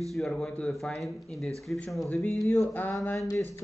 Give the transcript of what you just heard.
You are going to find in the description of the video and in the